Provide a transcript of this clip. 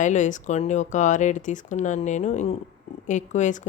వేసుకోండి. ఒక 6-7 తీసుకున్నాను నేను. ఎక్కువ వేసుకుని.